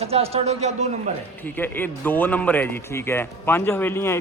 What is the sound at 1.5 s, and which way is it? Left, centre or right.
A man's voice, centre.